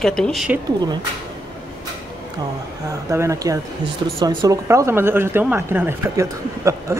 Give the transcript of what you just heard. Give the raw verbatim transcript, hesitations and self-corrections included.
Que até encher tudo, né? Ó, tá vendo aqui as instruções? Sou louco pra usar, mas eu já tenho máquina, né? Pra que eu tô...